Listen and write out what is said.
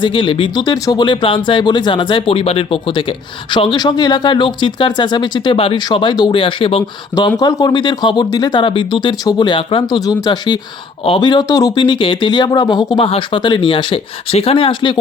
গেলে বিদ্যুতের ছোবলে প্রাণ যায় বলে জানা যায় পরিবারের পক্ষ থেকে। সঙ্গে সঙ্গে এলাকার লোক চিৎকার চেঁচামেচিতে বাড়ির সবাই দৌড়ে আসে এবং দমকল কর্মীদের খবর দিলে তারা বিদ্যুতের ছোবলে আক্রান্ত জুম চাষি অবিরত রূপিণীকে তেলিয়ামুড়া মহকুমা হাসপাতালে নিয়ে আসে। সেখানে আসলে।